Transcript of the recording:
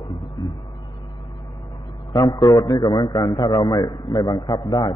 ความโกรธนี่ก็เหมือนกันถ้าเราไม่บังคับได้